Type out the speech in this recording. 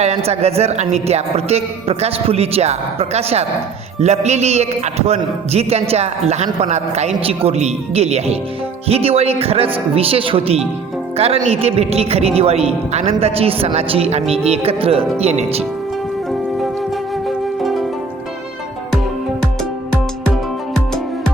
टाळ्यांचा गजर आणि त्या प्रत्येक प्रकाशफुलीच्या प्रकाशात लपलेली एक आठवण, जी त्यांच्या लहानपणात कायमची कोरली गेली आहे. ही दिवाळी खरंच विशेष होती, कारण इथे भेटली खरी दिवाळी, आनंदाची, सणाची आणि एकत्र येण्याची.